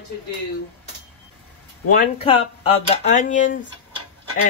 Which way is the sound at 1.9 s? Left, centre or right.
Centre.